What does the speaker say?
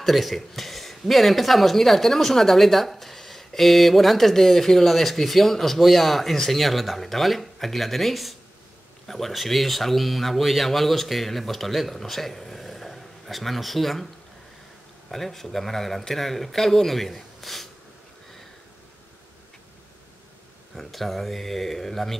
A13. Bien, empezamos. Mirad, tenemos una tableta. Bueno, antes de deciros la descripción, os voy a enseñar la tableta, ¿vale? Aquí la tenéis. Bueno, si veis alguna huella o algo es que le he puesto el dedo, no sé. Las manos sudan, ¿vale? Su cámara delantera, el calvo no viene. La entrada de la